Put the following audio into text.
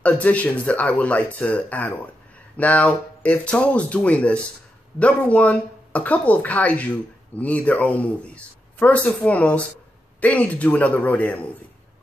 Additions that I would like to add on. Now, if Toho's doing this, number one, a couple of kaiju need their own movies. First and foremost, they need to do another Rodan movie.